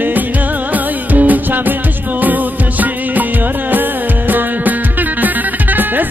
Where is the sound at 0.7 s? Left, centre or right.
Right.